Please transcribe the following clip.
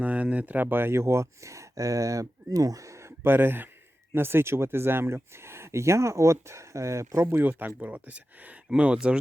Не треба його ну, перенасичувати землю. Я от пробую так боротися. Ми от завжди.